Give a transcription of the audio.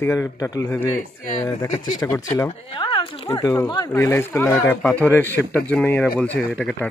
সত্যিকারের টার্টল ভেবে দেখার চেষ্টা করছিলাম, কিন্তু রিয়েলাইজ করলাম এটা পাথরের শেপটার জন্যই এরা বলছে এটাকে।